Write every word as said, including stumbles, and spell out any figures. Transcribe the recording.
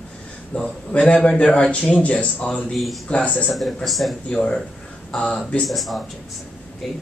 No, whenever there are changes on the classes that represent your uh, business objects. Okay.